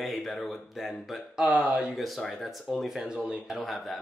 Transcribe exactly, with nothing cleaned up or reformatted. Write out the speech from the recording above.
Way better with then, but uh, you guys, sorry, that's OnlyFans only. I don't have that.